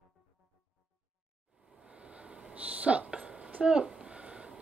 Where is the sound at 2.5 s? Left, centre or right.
Right.